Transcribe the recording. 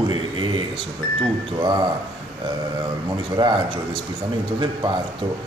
E soprattutto al monitoraggio ed espletamento del parto.